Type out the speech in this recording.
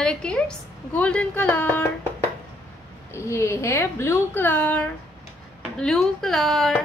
है kids? Golden colour. ये है blue colour, blue colour.